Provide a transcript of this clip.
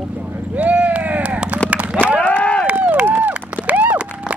Yeah! All right!